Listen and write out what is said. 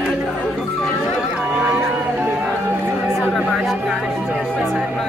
So, da war ich gar nicht.